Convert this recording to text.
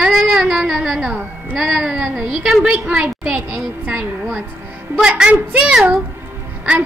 No, no, no, no, no, no, no, no, no, no, no, no. You can break my bed anytime you want. But until